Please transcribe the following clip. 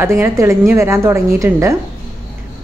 അതിങ്ങനെ തെളിഞ്ഞ് വരാൻ തുടങ്ങിയിട്ടുണ്ട്.